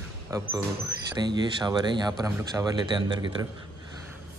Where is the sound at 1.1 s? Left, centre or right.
Centre.